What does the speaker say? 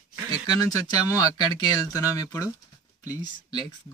ఎక్కడి నుంచి వచ్చామో అక్కడికే వెళ్తున్నాం ఇప్పుడు. Please let's.